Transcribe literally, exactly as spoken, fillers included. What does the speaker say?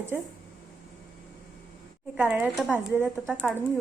हे कारळे आता भाजलेले आहेत, आता काढून घेऊ.